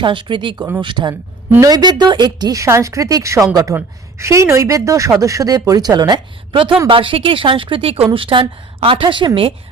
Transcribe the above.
সাংস্কৃতিক অনুষ্ঠান। নৈবেদ্য একটি সাংস্কৃতিক সংগঠন। সেই নৈবেদ্য সদস্যদের পরিচালনায় প্রথম বার্ষিকী সাংস্কৃতিক অনুষ্ঠান 28শে মে।